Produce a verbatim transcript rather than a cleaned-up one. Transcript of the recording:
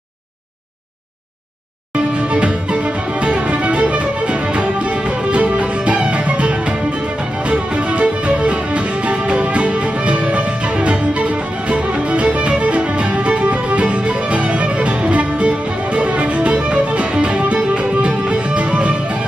(no speech)